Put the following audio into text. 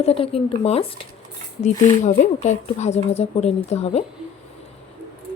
পাতাটা কিন্তু মাস্ট দিতেই হবে, ওটা একটু ভাজা ভাজা করে নিতে হবে।